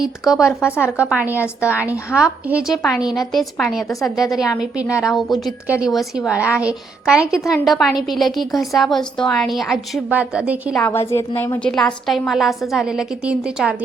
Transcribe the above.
इतकं बर्फासारखं पाणी असतं आणि हे जे पाणी आहे ना, तेच पाणी आता सध्या तरी आम्ही पिणार आहोत जितक्या दिवस हिवाळा आहे, कारण की थंड पाणी पिलं की घसा बसतो आणि अजिबात देखील आवाज येत नाही. म्हणजे लास्ट टाईम मला असं झालेलं की 3 ते 4.